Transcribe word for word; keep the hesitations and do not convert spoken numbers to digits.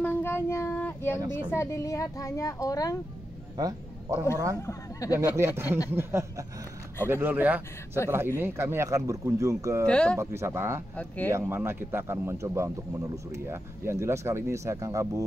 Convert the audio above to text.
Mangganya yang bisa Banyak sekali. Dilihat hanya orang. Hah? Orang-orang yang nggak kelihatan. Oke dulu ya. Setelah ini kami akan berkunjung ke, Ke? Tempat wisata Oke. yang mana kita akan mencoba untuk menelusuri ya. Yang jelas kali ini saya Kang Kabul.